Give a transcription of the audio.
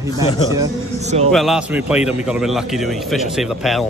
Next year. So well, last time we played them, we got a bit lucky doing Fisher saved the penalty.